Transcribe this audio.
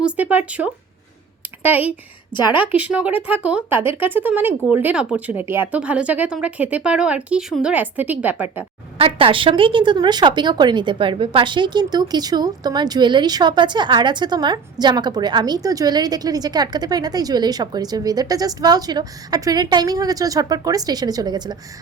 বুঝতে পারছো। তাই যারা কৃষ্ণনগরে থাকো তাদের কাছে তো মানে গোল্ডেন অপরচুনিটি, এত ভালো জায়গায় তোমরা খেতে পারো, আর কি সুন্দর অ্যাস্থেটিক ব্যাপারটা। আর তার সঙ্গেই কিন্তু তোমরা শপিংও করে নিতে পারবে। পাশেই কিন্তু কিছু তোমার জুয়েলারি শপ আছে, আর আছে তোমার জামা কাপড়ে। আমি তো জুয়েলারি দেখলে নিজেকে আটকাতে পারি না, তাই জুয়েলারি শপ করেছি। ওয়েদারটা জাস্ট ওয়াও ছিল, আর ট্রেনের টাইমিং হয়ে গেছিলো, ঝটপট করে স্টেশনে চলে গেছিলাম।